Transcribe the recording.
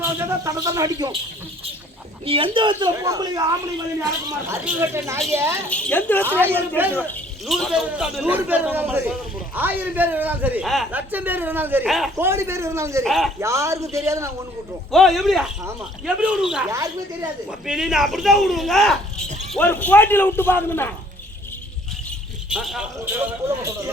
தட தட அடிக்கும். நீ எந்த விதத்துல பொம்பளை ஆம்பளை மேல நீ அடக்கமா இருக்க? அறிவு கட்ட நாய. எந்த விதத்துல 1000 பேர், 100 பேர், 100 பேர் இருந்தாலும் சரி, 1000 பேர் இருந்தாலும் சரி, லட்சம் பேர் இருந்தாலும் சரி, கோடி பேர் இருந்தாலும் சரி, யாருக்கும் தெரியாது. நாங்க ஒண்ணு கூட்டுருவோம். ஓ, எப்படியா? ஆமா. எப்படி விடுவீங்க? யாருக்குமே தெரியாது. நீ அப்படிதான் விடுவோங்க. ஒரு போட்டியில விட்டு பாக்கணுமே.